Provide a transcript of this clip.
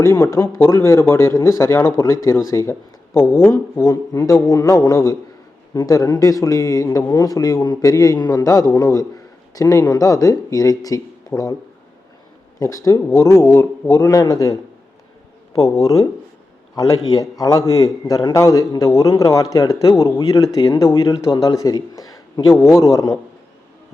மொழி மற்றும் பொருள் வேறுபாடு இருந்து சரியான பொருளை தேர்வு செய்க. இப்போ ஊன் ஊன், இந்த ஊன்னா உணவு. இந்த ரெண்டு சுழி, இந்த மூணு சுழி ஊன் பெரிய இன் வந்தால் அது உணவு, சின்ன இன் வந்தால் அது இறைச்சி, புலால். நெக்ஸ்ட்டு ஒரு ஓர், ஒருனா என்னது? இப்போ ஒரு அழகிய, அழகு. இந்த ரெண்டாவது இந்த ஒருங்கிற வார்த்தையை அடுத்து ஒரு உயிரெழுத்து, எந்த உயிரெழுத்து வந்தாலும் சரி இங்கே ஓர் வரணும்.